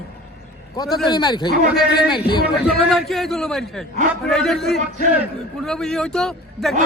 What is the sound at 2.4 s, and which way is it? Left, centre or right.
A man's voice, centre.